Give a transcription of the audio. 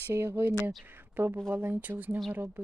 Ще його і не пробувала нічого з нього робити.